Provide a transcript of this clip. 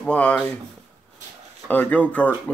My go-kart.